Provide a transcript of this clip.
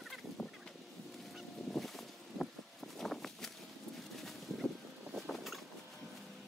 (no speech)